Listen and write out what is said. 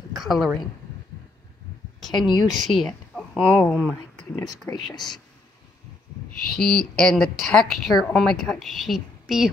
The coloring. Can you see it? Oh my goodness gracious. She, and the texture, oh my God, she feels.